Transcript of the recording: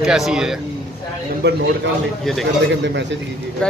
कैसी है। Number note कर लें, ये देखिए। गंदे गंदे मैसेज कीजिएगा।